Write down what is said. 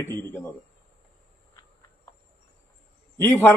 കിട്ടിയിരിക്കുന്നത്. ഈ.